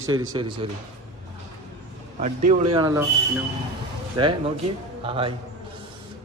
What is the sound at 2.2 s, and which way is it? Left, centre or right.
Speech, right.